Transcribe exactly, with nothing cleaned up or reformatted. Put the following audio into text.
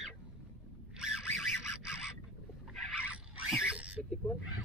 Fifty-one.